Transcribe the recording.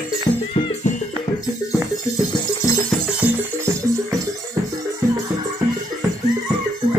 (no speech)